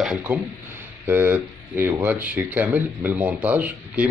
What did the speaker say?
لكم. وهذا الشيء كامل من المونتاج.